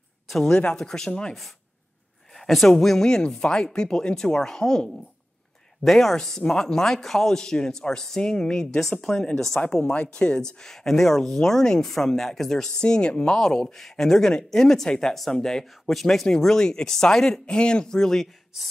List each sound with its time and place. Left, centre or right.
0.5 s speech: centre
2.3 s speech: centre